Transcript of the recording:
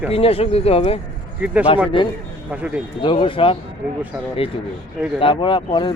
কীটনাশক দিতে হবে, কীটনাশক মারতে হবে, বাসুডিন, জৈব সার, জৈব সার, এইটুকু। এইটা। তারপরে পরের।